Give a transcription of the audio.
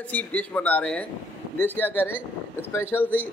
सी dish बना रहे हैं। डिश क्या करें, स्पेशल सी।